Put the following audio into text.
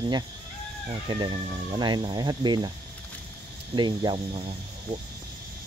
Nha. Cái đèn bữa nay nãy hết pin rồi, đi vòng.